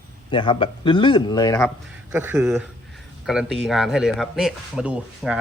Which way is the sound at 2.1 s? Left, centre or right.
Centre.